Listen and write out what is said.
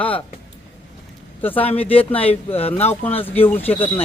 हा, तसं आम्ही देत नाही, नाव कोणाच घेऊ शकत नाही.